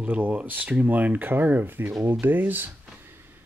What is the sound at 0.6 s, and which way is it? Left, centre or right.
Speech, right.